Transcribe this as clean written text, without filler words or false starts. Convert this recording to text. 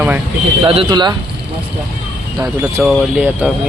दादू, तुला? मस्त. दादूला चव आवडली. आता मी.